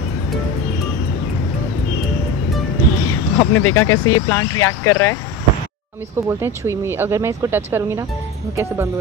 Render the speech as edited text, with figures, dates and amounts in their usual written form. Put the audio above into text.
तो आपने देखा कैसे ये प्लांट रिएक्ट कर रहा है। हम इसको बोलते हैं छुई मुई। अगर मैं इसको टच करूँगी ना तो कैसे बंद हो।